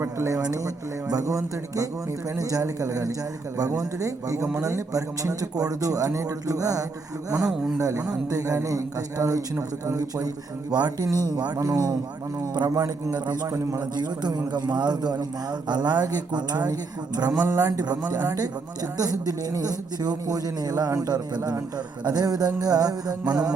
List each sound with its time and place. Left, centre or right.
0.0 s a man's voice: right
7.4 s a man's voice: centre
7.8 s a man's voice: right
10.7 s a man's voice: right
11.3 s music: right
11.6 s a man's voice: right
13.1 s music: right
17.4 s a man's voice: right
19.2 s a man's voice: right
21.1 s music: right